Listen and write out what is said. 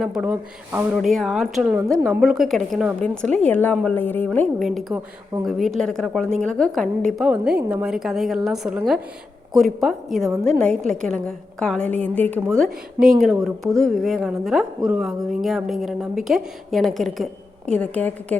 படுவோம். அவருடைய ஆற்றல் வந்து நம்மளுக்கும் கிடைக்கணும் அப்படின்னு சொல்லி எல்லாம் வல்ல இறைவனை வேண்டிக்குவோம். உங்கள் வீட்டில் இருக்கிற குழந்தைங்களுக்கு கண்டிப்பாக வந்து இந்த மாதிரி கதைகள்லாம் சொல்லுங்கள். குறிப்பாக இதை வந்து நைட்டில் கேளுங்க. காலையில் எந்திரிக்கும் போது நீங்களும் ஒரு புது விவேகானந்தராக உருவாகுவீங்க அப்படிங்கிற நம்பிக்கை எனக்கு இருக்குது. இதை கேட்க கேட்க.